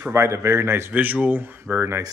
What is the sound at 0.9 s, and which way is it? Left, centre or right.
Speech, right.